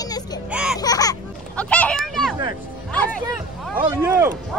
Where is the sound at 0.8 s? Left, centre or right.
Centre.